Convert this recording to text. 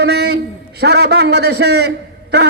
সারা বাংলাদেশে।